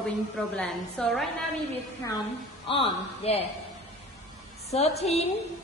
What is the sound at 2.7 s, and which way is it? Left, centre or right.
Speech, left.